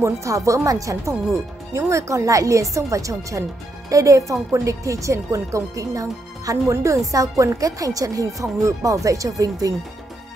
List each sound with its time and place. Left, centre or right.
0.0 s speech: right
6.7 s speech: right
7.1 s speech: right
7.6 s speech: right